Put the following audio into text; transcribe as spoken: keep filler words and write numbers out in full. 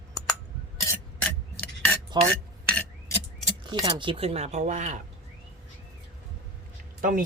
เพราะ ที่ทำคลิปขึ้นมาเพราะว่า ต้องมี